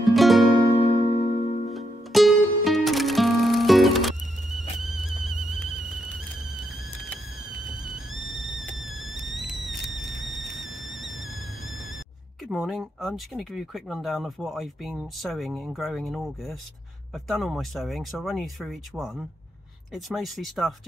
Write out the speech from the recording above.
Good morning. I'm just going to give you a quick rundown of what I've been sowing and growing in August. I've done all my sowing, so I'll run you through each one. It's mostly stuff